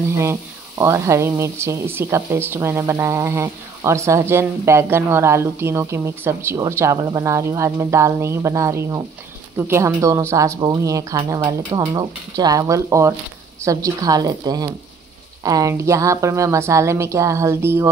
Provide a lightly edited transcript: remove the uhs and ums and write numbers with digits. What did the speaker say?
है और हरी मिर्च है, इसी का पेस्ट मैंने बनाया है। और सहजन, बैगन और आलू तीनों की मिक्स सब्जी और चावल बना रही हूँ। आज मैं दाल नहीं बना रही हूँ क्योंकि हम दोनों सास बहू ही हैं खाने वाले, तो हम लोग चावल और सब्जी खा लेते हैं। एंड यहाँ पर मैं मसाले में क्या हल्दी।